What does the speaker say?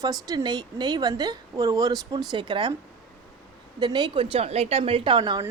First நெய் வந்து ஒரு ஸ்பூன் சேர்க்குறேன். இந்த நெய் கொஞ்சம் லைட்டாக மெல்ட் ஆன.